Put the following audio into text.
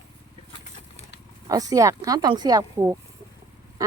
เอาเสียก เฮาต้องเสียกผูก